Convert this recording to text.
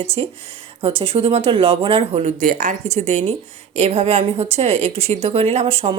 হচ্ছে শুধুমাত্র লবণ আর হলুদ দিয়ে, আর কিছু দেইনি। এভাবে আমি হচ্ছে একটু সিদ্ধ করে নিলে আমার সময়।